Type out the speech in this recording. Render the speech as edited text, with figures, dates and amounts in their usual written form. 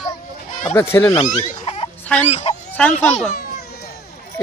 আপনার ছেলের নাম কি? সায়ন, সায়ন শঙ্কর।